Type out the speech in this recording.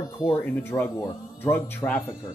Hardcore in the drug war, drug trafficker.